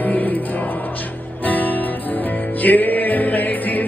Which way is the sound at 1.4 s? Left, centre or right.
Left.